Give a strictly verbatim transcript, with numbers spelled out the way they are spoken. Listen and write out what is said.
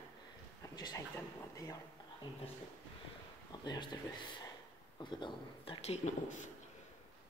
I can just hide in up there, invisible. Up there's the roof of the building. They're taking it off.